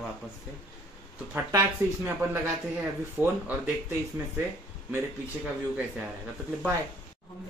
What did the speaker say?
वापस से। तो फटाक से इसमें अपन लगाते हैं अभी फोन और देखते हैं इसमें से मेरे पीछे का व्यू कैसे आ रहा है। तब तक के लिए बाय।